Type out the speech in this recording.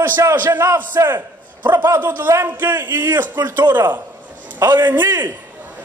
Ся вже на все, пропадуть лемкы і їх культура. Але ні!